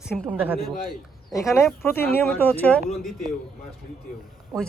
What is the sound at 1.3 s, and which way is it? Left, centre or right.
Speech, centre.